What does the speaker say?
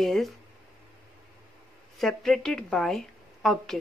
Is separated by object.